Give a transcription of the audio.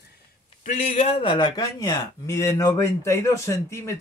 Plegada la caña mide 92 centímetros.